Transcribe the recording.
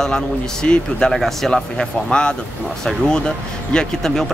Lá no município, a delegacia lá foi reformada, com nossa ajuda, e aqui também o